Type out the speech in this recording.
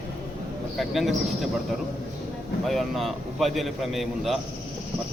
మరి కఠినంగా శిక్షించబడతారు. మరి ఏమన్నా ఉపాధ్యాయుల ప్రమేయం ఉందా? మరి.